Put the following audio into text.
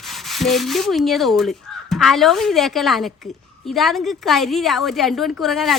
നെല്ല് പുങ്ങിയത് ഓള്, അലോമ ഇതേക്കൽ അനക്ക്. ഇതാണെങ്കിൽ കരി ഒരു 2 മണിക്കൂറങ്ങനെ.